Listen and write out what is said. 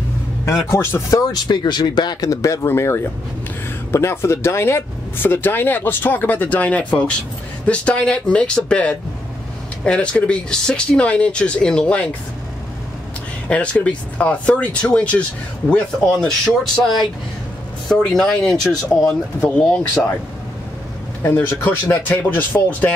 And then, of course, the third speaker is going to be back in the bedroom area. But now for the dinette, let's talk about the dinette, folks. This dinette makes a bed, and it's going to be 69 inches in length, and it's going to be 32 inches width on the short side, 39 inches on the long side. And there's a cushion. That table just folds down.